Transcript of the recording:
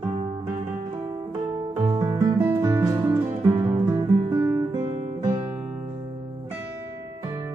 (no speech)